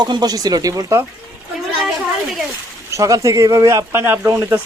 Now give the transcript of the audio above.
কখন বসেছিল টিউবওয়েলটা? সকাল থেকে এইভাবে পানি আপ ডাউন হইতেছে।